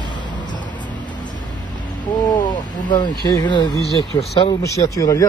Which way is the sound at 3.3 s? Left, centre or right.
Centre.